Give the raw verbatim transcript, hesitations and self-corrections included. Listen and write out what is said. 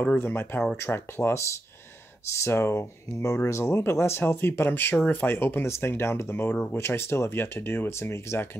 Than my PowerTrack Plus. So motor is a little bit less healthy, but I'm sure if I open this thing down to the motor, which I still have yet to do, it's in the exact